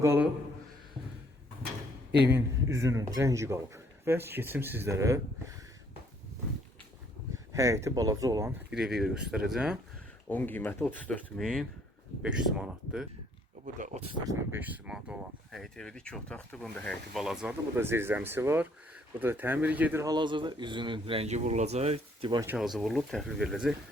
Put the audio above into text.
Qalıb. Evin üzünün rəngi qalıb. Və keçim sizlərə həyəti balaca olan bir evi göstərəcəm. Onun qiyməti 34.500 manatdır. Bu da 34.500 manat olan həyət evidir. İki otaqdır. Bunun da həyəti balacadır. Burada zirzəmisi var. Burada da təmir gedir hal-hazırda. Üzünün rəngi vurulacaq, divar kağızı vurulub təhvil veriləcək.